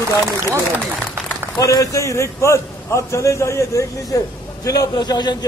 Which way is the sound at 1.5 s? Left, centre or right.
Left.